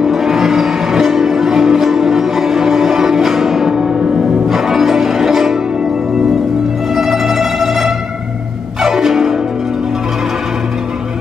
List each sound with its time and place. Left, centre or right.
0.0 s music: centre
4.0 s music: centre
4.5 s music: centre
7.0 s music: centre